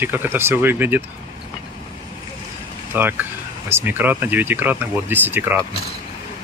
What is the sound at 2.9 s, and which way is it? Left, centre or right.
Speech, centre.